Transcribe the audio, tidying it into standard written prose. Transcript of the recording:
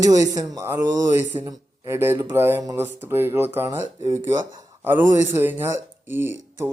വയസ്സിനും 60 വയസ്സിനും ഇടയിൽ പ്രായമുള്ള സ്ത്രീകൾക്കാണ് ലഭിക്കുക. 60 വയസ്സ് കഴിഞ്ഞാൽ ഈ തുക.